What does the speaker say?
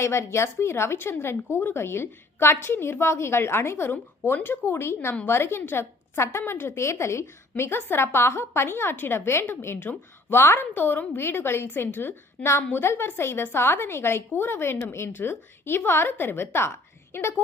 தலைவர் SP Ravichandran கூறுகையில், கட்சி நிர்வாகிகள் அனைவரும் ஒன்று கூடி நம் வருகின்ற சட்டமன்ற தேர்தலில் மிக சிறப்பாக பணியாற்றிட வேண்டும் என்றும், வாரந்தோறும் வீடுகளில் சென்று நாம் முதல்வர் செய்த சாதனைகளை கூற வேண்டும் என்று இவ்வாறு தெரிவித்தார். இந்த